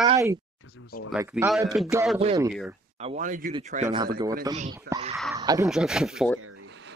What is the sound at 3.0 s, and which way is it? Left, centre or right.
Speech, right.